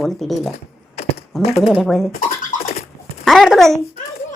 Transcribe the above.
ഒന്നും പിടിയില്ല. എന്റെ കുതിരയല്ലേ പോയത്? ആരാ എടുത്തോണ്ട് പോയത്?